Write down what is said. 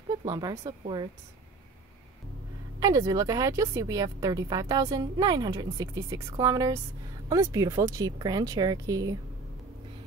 With lumbar support. And as we look ahead, you'll see we have 35,966 kilometers on this beautiful Jeep Grand Cherokee.